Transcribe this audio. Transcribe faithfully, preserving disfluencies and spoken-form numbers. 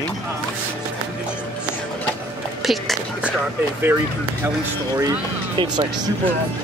Picnic. It's got a very compelling story. It's like super.